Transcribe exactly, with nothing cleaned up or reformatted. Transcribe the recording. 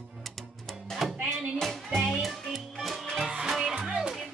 I found a new baby, sweet honey.